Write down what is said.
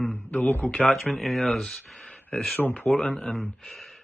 The local catchment area is so important, and